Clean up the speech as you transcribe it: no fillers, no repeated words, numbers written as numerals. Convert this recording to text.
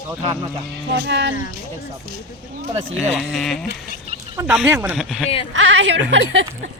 เอาทานมาจาก ขอทาน คนละสีเลยวะ มันดำแห้งมันน่ะ แม่นอ้ายมัน